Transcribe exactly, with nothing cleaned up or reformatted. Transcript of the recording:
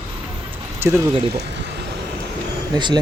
Chitradurga depot. Next.